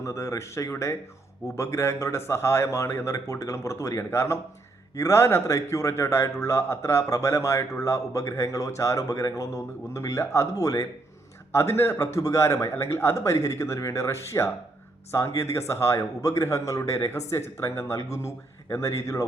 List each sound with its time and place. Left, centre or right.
0.0 s a man's voice: left
11.5 s a man's voice: left